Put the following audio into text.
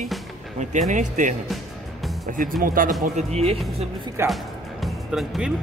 Uma interna e uma externa. Vai ser desmontada a ponta de eixo para ser lubrificado. Tranquilo?